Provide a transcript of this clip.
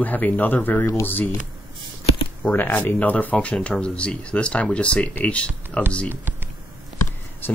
Have another variable z. We're going to add another function in terms of z. So this time we just say h of z. So